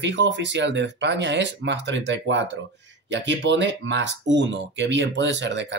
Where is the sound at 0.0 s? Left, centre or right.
Right.